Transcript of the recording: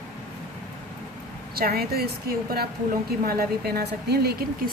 चाहें तो इसके ऊपर आप फूलों की माला भी पहना सकती हैं, लेकिन किसी